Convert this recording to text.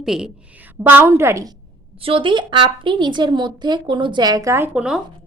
boundary, যদি আপনি নিজের মধ্যে কোনো জায়গায় কোনো